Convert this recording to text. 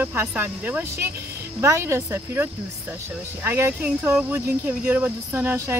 پسندیده باشی و این recipe رو دوست داشته باشی. اگر که اینطور بود، لینک ویدیو رو با دوستان آشنای.